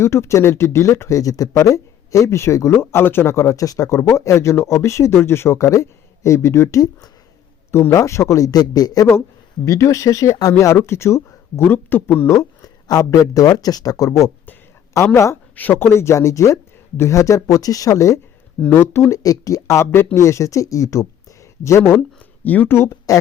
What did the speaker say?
YouTube চ্যানেলটি delete হয়ে যেতে পারে, এই বিষয়গুলো আলোচনা করার চেষ্টা করব। এর জন্য অবশ্যই ধৈর্য সহকারে এই ভিডিওটি তোমরা সকলেই দেখবে এবং ভিডিও শেষে আমি আরও কিছু গুরুত্বপূর্ণ আপডেট দেওয়ার চেষ্টা করব। আমরা সকলেই জানি যে 2025 সালে নতুন একটি আপডেট নিয়ে এসেছে ইউটিউব। যেমন ইউটিউব।